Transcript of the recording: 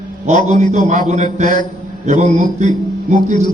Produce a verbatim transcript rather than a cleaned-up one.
অগণিত মা বোনের ত্যাগ এবং মুক্তি মুক্তিযুদ্ধ।